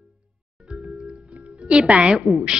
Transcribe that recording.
150。